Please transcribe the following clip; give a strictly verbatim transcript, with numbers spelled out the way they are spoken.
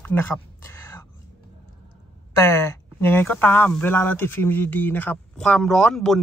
นะครับ แต่ยังไงก็ตามเวลาเราติดฟิล์มดีๆนะครับ ความร้อนบน